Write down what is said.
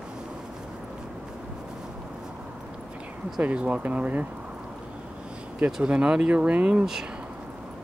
Looks like he's walking over here. Gets within audio range.